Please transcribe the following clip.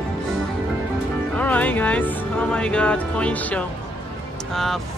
Alright guys, oh my god, coin show.